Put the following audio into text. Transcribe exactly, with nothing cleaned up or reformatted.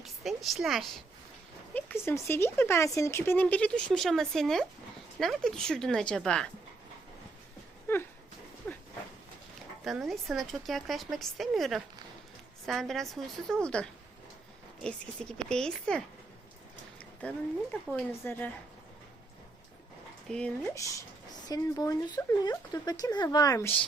İstemişler. Ne kızım, seveyim mi ben seni? Küpenin biri düşmüş ama senin. Nerede düşürdün acaba? Hı. Hı. Danone, sana çok yaklaşmak istemiyorum. Sen biraz huysuz oldun. Eskisi gibi değilsin. Danone'nin de boynuzları büyümüş. Senin boynuzun mu yok? Dur bakayım, ha varmış.